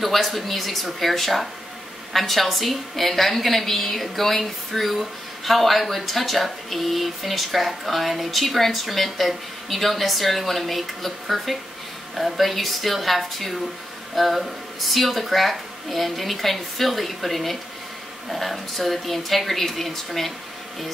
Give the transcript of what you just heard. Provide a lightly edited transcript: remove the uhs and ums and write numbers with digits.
To Weswood Music's repair shop. I'm Chelsea, and I'm going to be going through how I would touch up a finish crack on a cheaper instrument that you don't necessarily want to make look perfect, but you still have to seal the crack and any kind of fill that you put in it so that the integrity of the instrument is